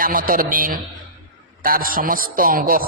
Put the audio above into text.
কিয়ামতর দিন তার সমস্ত অঙ্গ।